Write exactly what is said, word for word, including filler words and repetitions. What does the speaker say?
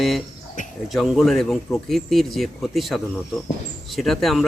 জঙ্গলের এবং প্রকৃতির যে ক্ষতি সাধন হতো, সেটাতে আমরা।